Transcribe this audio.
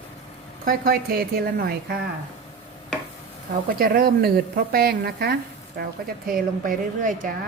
ค่อยๆเททีละหน่อยค่ะ เขาก็จะเริ่มหนืดเพราะแป้งนะคะ เราก็จะเทลงไปเรื่อยๆจ้า